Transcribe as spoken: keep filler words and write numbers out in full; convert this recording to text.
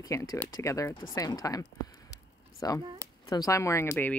Can't do it together at the same time. So since I'm wearing a baby